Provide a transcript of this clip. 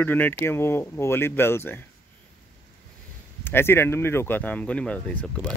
Donate किए वो वाली बेल्स हैं। ऐसी रैंडमली रोका था, हमको नहीं पता था इस सब के बारे।